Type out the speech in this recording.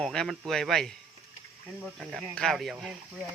อกเนี่ยมันเปื่อยไว มันบ่ นะครับ ข้าวเดียว แห้งเปื่อย